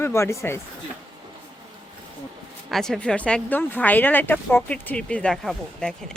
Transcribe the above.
Body size. আচ্ছা viewers, একদম viral একটা pocket three piece দেখাবো। দেখেন।